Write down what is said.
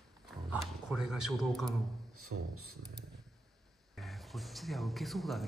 あ、これが書道家の。そうですね。こっちでは受けそうだね。